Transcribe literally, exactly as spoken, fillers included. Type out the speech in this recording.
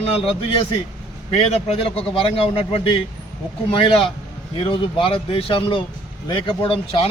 రద్దు చేసి పేద ప్రజలకు ఒక వరంగా ఉన్నటువంటి ఉక్కు మహిళ ఈరోజు భారతదేశంలో లేకపోవడం చాలా.